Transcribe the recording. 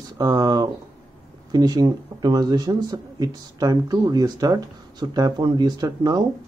Finishing optimizations, it's time to restart. So tap on restart now.